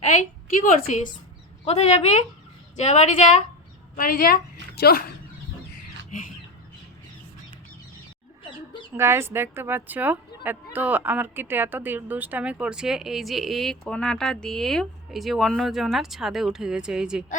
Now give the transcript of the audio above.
এই কি করছিস? কোথায় যাবি? যা বাড়ি যা, বাড়ি যা। গাইস দেখতে পাচ্ছ, এত আমার কিটে এত দুষ্টামি করছে। এই যে এই কোনাটা দিয়ে এই যে অন্যজনার ছাদে উঠে গেছে। এই যে।